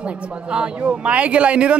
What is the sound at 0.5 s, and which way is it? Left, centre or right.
A man's voice, right.